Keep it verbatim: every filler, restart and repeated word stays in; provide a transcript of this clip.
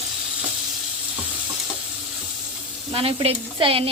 మనం ఇప్పుడు ఎగ్స్ అవన్నీ.